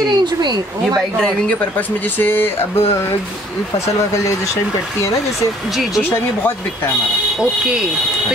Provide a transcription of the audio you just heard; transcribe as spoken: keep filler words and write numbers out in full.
Range में। ये bike driving के पर्पस में, जैसे अब फसल वसल जिस टाइम कटती है ना जैसे, जी जी, उस टाइम ये बहुत बिकता है हमारा। ओके, तो।